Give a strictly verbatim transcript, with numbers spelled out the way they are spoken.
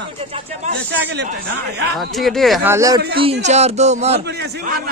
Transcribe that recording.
जैसे आगे लेफ्ट है। हाँ ठीक है ठीक है, हाँ लेफ्ट तीन चार दो मार।